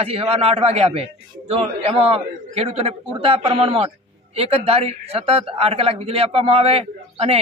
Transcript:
સવારના 8 વાગે આપે. જો એમાં ખેડૂતોને પૂરતા પ્રમાણમાં એક જ ધારી સતત 8 કલાક વીજળી આપવામાં આવે અને.